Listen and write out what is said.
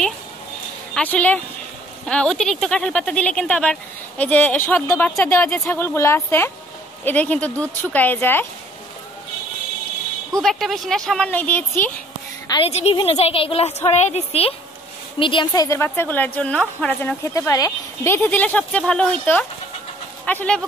আসলে অতিরিক্ত কাঁঠাল পাতা দিলে কিন্তু আবার এই যে সদ্য বাচ্চা দেওয়া যে ছাগলগুলো আছে এদের কিন্তু দুধ শুকায় যায়। খুব একটা বেশি না, সামান্যই দিয়েছি। আর এই যে বিভিন্ন জায়গায় এগুলো ছড়াইয়ে দিছি মিডিয়াম সাইজের বাচ্চাগুলোর জন্য, ওরা যেন খেতে পারে। বেঁধে দিলে সবচেয়ে ভালো হইতো আসলে।